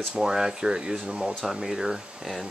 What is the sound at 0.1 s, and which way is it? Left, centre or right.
Speech, centre.